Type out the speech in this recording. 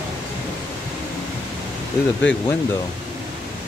Look at the big window.